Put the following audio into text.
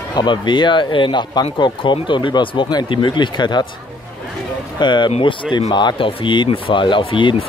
Aber wer nach Bangkok kommt und übers Wochenende die Möglichkeit hat, muss den Markt auf jeden Fall